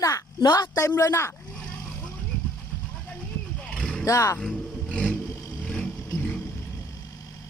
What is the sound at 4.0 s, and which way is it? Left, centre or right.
Speech, left.